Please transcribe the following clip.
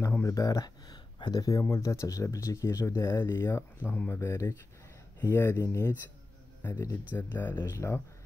البارح، وحده فيهم ولدات عجله بلجيكيه جوده عالية اللهم بارك. هي هذه نيت، هذه اللي تزاد لها العجلة.